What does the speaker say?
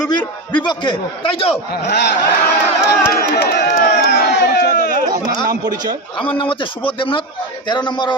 বিপক্ষে, তাই তো? আপনার নাম পরিচয়? আমার নাম হচ্ছে সুবোধ দেবনাথ, 13 নম্বর।